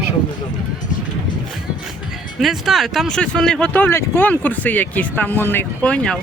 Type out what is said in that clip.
Що вони там? Не знаю, там щось вони готовлять, конкурси якісь там у них, поняв?